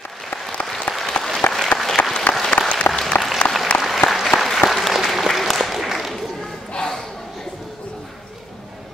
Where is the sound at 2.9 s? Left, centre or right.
Left.